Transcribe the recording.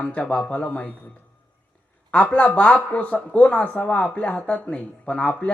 आमच्या बापाला माहीत होत. आपला बाप कोण असावा आपल्या हातात नाही, पण आपल्या.